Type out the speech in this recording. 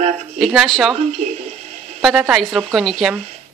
Ignasio, patataj zrób konikiem.